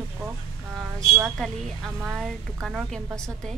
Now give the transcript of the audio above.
লোকক যোৱাকালি আমাৰ দোকানৰ কেম্পাছতে।